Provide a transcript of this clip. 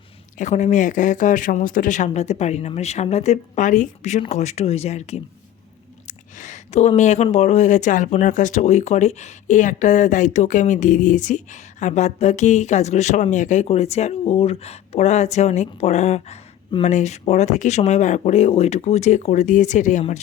এখন আমি একা একা সমস্তটা সামলাতে পারি না, মানে সামলাতে পারি, ভীষণ কষ্ট হয়ে যায় আর কি। তো মেয়ে এখন বড় হয়ে গেছে, আলপনার কাজটা ওই করে, এই একটা দায়িত্ব ওকে আমি দিয়ে দিয়েছি। আর বাদ বাকি কাজগুলো সব আমি একাই করেছি। আর ওর পড়া আছে অনেক, পড়া মানে পড়া থেকেই সময় বার করে ওইটুকু যে করে দিয়েছে, এটাই আমার।